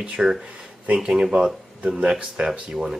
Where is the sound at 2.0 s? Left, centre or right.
Right.